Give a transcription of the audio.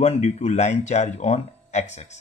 Due to line charge on x axis.